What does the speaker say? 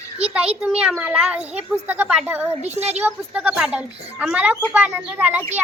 की ताई, तुम्ही आम्हाला हे पुस्तकं डिक्शनरी व पुस्तकं पाठवली. आम्हाला खूप आनंद झाला की.